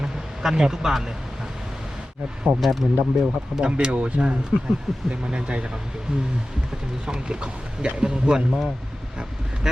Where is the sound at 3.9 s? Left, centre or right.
Right.